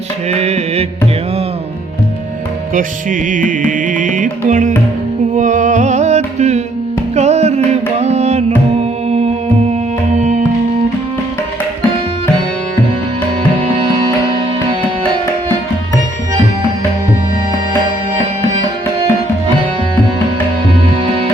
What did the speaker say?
છે ક્યાં કશી પણ વાત કરવાનો.